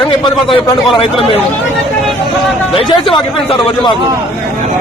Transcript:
ఇబ్బంది పడతాం ఎప్పుడు అనుకోవాలి రైతులు మేము. దయచేసి మాకు ఇవ్వండి సార్ వడ్లు మాకు.